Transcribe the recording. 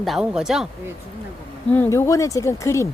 나온 거죠? 네, 주문한 것만. 요거는 지금 그림.